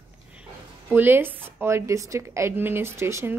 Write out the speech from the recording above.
Police और district administration.